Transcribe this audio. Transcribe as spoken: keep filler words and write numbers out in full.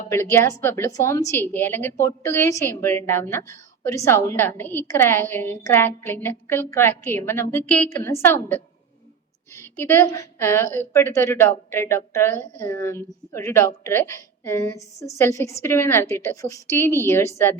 Bubble, gas bubble form ചെയ്യുകയോ അല്ലെങ്കിൽ പൊട്ടുകയോ ചെയ്യുമ്പോഴുണ്ടാവുന്ന ഒരു സൗണ്ടാണ് ഈ ക്രാ crackling, knuckle crack ചെയ്യുമ്പോൾ നമുക്ക് കേൾക്കുന്ന സൗണ്ട്. ഇത് ഇപ്പോഴത്തെ ഒരു ഡോക്ടർ ഡോക്ടർ ഒരു doctor self experiment നടത്തിയിട്ട് ഫിഫ്റ്റീൻ ഇയേഴ്സ്.